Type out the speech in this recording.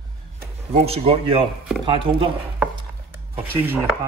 You've also got your pad holder for changing your pad.